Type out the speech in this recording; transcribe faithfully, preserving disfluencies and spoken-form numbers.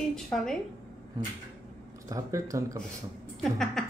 Te falei? Hum. Você tava apertando o cabeção.